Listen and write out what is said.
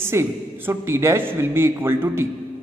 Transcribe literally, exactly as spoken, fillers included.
Same. So T dash will be equal to T.